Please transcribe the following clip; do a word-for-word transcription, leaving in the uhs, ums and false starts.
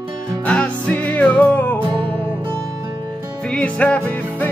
I see all these happy.